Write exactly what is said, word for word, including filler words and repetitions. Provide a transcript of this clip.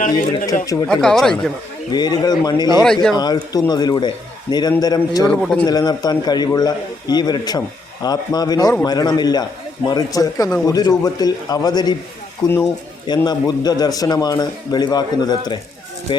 ഈ വൃക്ഷച്ചുവട്ടിൽ വെച്ചാണ്. വേരുകൾ മണ്ണിലേക്ക് ആഴ്ത്തുന്നതിലൂടെ നിരന്തരം ചെറുപ്പം നിലനിർത്താൻ കഴിവുള്ള ഈ വൃക്ഷം ആത്മാവിന് മരണമില്ല, മറിച്ച് പുതുരൂപത്തിൽ അവതരിക്കുന്നു എന്ന ബുദ്ധ ദർശനമാണ് വെളിവാക്കുന്നതത്രേ.